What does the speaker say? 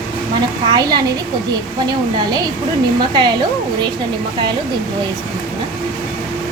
మన కాయలు అనేది కొద్దిగా ఎక్కువనే ఉండాలి. ఇప్పుడు నిమ్మకాయలు, ఊరేసిన నిమ్మకాయలు దీంట్లో వేసుకుంటున్నా.